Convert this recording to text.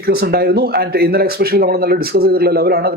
Weakness ഉണ്ടായിരുന്നു. And ഇന്നലെ especially നമ്മൾ നല്ല ഡിസ്കസ് ചെയ്തിട്ടുള്ള ലെവലാണ്.